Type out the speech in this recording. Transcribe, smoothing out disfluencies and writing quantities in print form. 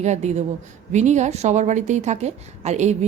দিয়ে দেবো। ভিনিগার সবার বাড়িতেই থাকে, আর এই